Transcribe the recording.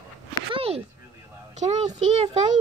Hi. Can I see your face?